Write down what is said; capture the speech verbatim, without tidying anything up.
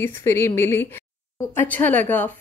Free मिली, तो अच्छा लगा।